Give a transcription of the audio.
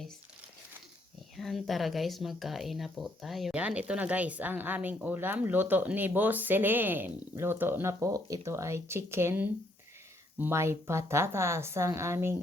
Ayan, tara guys, magkain na po tayo. Yan, ito na guys, ang aming ulam. Luto ni Boss Selim. Luto na po. Ito ay chicken. May patatas ang aming